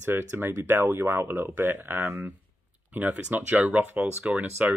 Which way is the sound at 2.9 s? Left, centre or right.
Right.